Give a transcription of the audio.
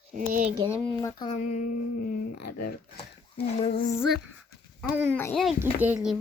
Şimdi gelin bakalım öbür mızı almaya gidelim.